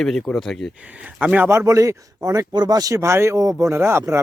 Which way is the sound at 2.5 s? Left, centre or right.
Right.